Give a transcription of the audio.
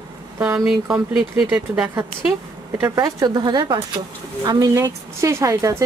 তো আমি কমপ্লিটলি এটা একটু দেখাচ্ছি। এটার প্রাইস 14,500। আমি নেক্সট যে শাড়িটা আছে।